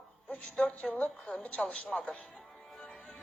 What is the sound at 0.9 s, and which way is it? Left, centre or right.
Speech, left.